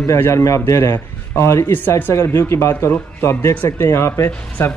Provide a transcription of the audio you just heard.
90,000 में आप दे रहे हैं। और इस साइड से अगर व्यू की बात करूँ तो आप देख सकते हैं यहाँ पे सब।